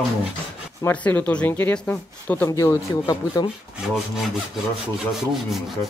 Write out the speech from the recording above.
Марселю тоже интересно, что там делают с его копытом. Должно быть хорошо закруглено, как.